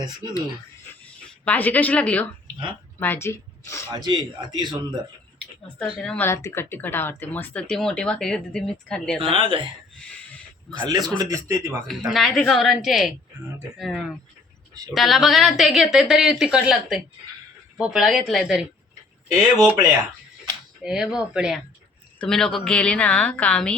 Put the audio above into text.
तू. भाजी कशी लागली हो? हा? भाजी. भाजी अति सुंदर. मस्त होते ना? मला तिखट तिखट आवडते मस्त. ती मोठी भाकरी होती, ती मीच खाल्ली आता. हा काय खाल्लेस? कुठे दिसते ती भाकरी? नाही, ते गौरांचे आहे. हा काय? हं. त्याला बघा ना, ते घेते तरी तिखट लागते. भोपळा घेतलाय तरी. ए भोपळ्या. ए भोपळ्या, तुम्ही लोक गेले ना का आम्ही.